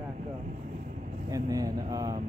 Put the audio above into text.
Back up. And then